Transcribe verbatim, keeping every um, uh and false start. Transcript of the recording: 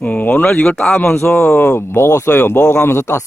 어, 어느 날 이걸 따면서 먹었어요. 먹어가면서 땄.